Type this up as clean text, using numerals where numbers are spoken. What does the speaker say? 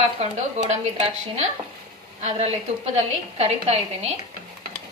ಹಾಕೊಂಡು ಗೋಡಂಬಿ ದ್ರಾಕ್ಷಿನ ಅದರಲ್ಲಿ ತುಪ್ಪದಲ್ಲಿ ಕರಿತಾ ಇದ್ದೀನಿ.